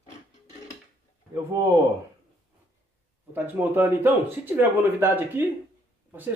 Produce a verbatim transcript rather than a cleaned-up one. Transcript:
Eu vou vou estar desmontando então. Se tiver alguma novidade aqui, vocês